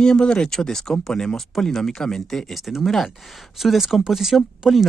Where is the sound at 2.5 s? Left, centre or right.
Centre.